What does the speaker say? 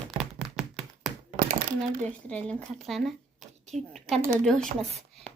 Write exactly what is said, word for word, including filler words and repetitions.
Bunları dönüştürelim kartlarını. Kartları dönüşmez.